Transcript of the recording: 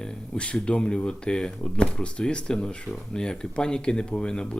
Усвідомлювати одну просту істину, що ніякої паніки не повинно бути.